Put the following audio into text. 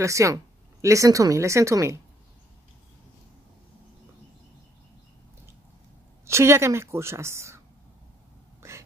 Reflexión. Listen to me, listen to me. Chilla que me escuchas.